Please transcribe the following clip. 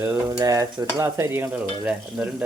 ലേശം ഒരു ഗ്ലാസ് അരി കണ്ടുള്ളൂ അല്ലേ? എന്തോരം.